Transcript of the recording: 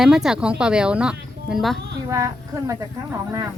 มาจากของปลาแววเนาะแม่นบ่ ที่ว่าขึ้นมาจากข้างหนองน้ำ